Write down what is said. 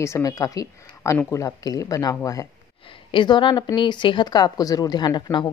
ये समय काफ़ी अनुकूल आपके लिए बना हुआ है। इस दौरान अपनी सेहत का आपको ज़रूर ध्यान रखना होगा।